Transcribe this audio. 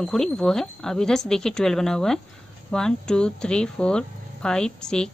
पंखुड़ी वो है। अब इधर से देखिए 12 बना हुआ है, 1 2 3 4 5 6।